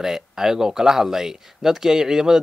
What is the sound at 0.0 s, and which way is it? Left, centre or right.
Speech, centre.